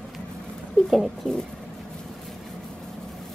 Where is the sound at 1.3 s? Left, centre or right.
Centre.